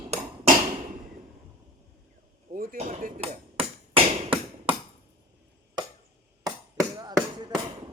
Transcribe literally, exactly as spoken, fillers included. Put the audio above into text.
Uti matitira. Ito.